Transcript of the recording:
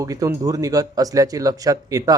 बोगीतून धूर निघत असल्याचे लक्षात येताच.